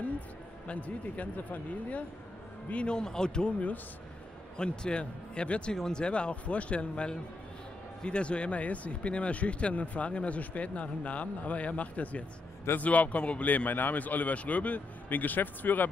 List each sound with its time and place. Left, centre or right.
0.7 s speech: left
2.7 s speech: left
4.6 s speech: left